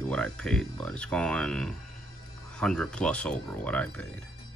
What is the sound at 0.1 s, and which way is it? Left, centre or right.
Speech, centre.